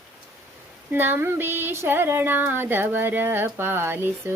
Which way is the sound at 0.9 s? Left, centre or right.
Right.